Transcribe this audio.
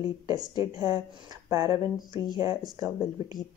Tested है, paraben free है, इसका वेलवेटी।